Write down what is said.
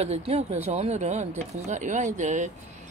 거든요. 그래서 오늘은 이제 분갈이 아이들.